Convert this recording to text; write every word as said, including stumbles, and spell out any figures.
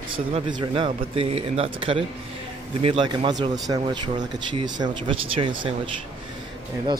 So they're not busy right now, but they, and not to cut it, they made like a mozzarella sandwich or like a cheese sandwich, a vegetarian sandwich, and that was